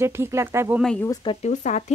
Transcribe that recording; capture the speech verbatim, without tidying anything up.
ठीक लगता है वो मैं यूज़ करती हूँ। साथ ही।